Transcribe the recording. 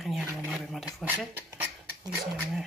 Yàlla bi ma def ko ci. Gis ngeen.